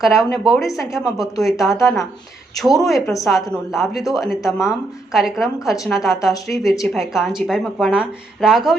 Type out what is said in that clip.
કરાયું અને બહોળી સંખ્યામાં ભક્તોએ દાદાના છોરોએ પ્રસાદનો લાભ લીધો અને તમામ કાર્યક્રમ ખર્ચના દાતા શ્રી વીરજીભાઈ કાનજીભાઈ મકવાણા, રાઘવ.